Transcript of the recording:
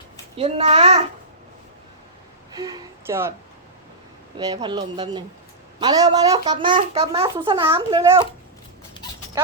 ยุนนา จอด แวะพัดลมแป๊บหนึ่ง มาเร็ว มาเร็ว กลับมา กลับมาสู่สนาม เร็วๆ